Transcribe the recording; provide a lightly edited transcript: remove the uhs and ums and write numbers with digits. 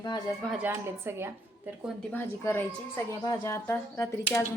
भाज्याच भाज्या आणल्यात सगळ्या. तर कोणती भाजी करायची? सगळ्या भाज्या आता रात्रीच्या अजून.